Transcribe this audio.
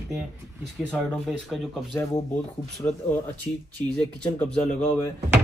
हैं। इसके साइडों पे इसका जो कब्ज़ा है वो बहुत खूबसूरत और अच्छी चीज़ है, किचन कब्ज़ा लगा हुआ है।